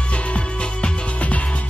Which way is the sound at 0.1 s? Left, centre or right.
Left.